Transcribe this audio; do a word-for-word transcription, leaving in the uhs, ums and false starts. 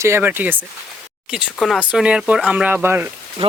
এবার ঠিক আছে। কিছুক্ষণ আশ্রয় নেওয়ার পর আমরা আবার।